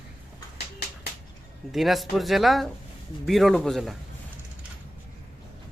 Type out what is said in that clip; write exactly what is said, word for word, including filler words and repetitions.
দিনাজপুর জেলা, বিরল উপজেলা।